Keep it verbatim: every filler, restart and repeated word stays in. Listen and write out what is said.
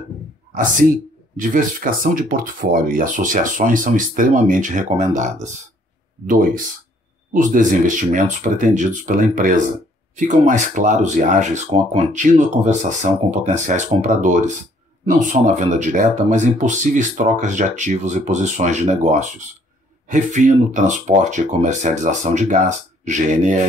Assim, diversificação de portfólio e associações são extremamente recomendadas. dois. Os desinvestimentos pretendidos pela empresa ficam mais claros e ágeis com a contínua conversação com potenciais compradores, não só na venda direta, mas em possíveis trocas de ativos e posições de negócios. Refino, transporte e comercialização de gás, G N L,